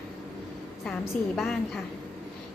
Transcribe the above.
3-4 บ้านค่ะ